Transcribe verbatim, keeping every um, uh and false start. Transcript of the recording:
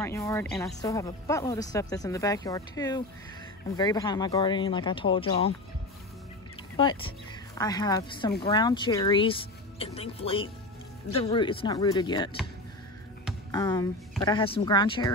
Front yard, and I still have a buttload of stuff that's in the backyard too. I'm very behind my gardening, like I told y'all. But I have some ground cherries, and thankfully the root, it's not rooted yet. Um, but I have some ground cherries.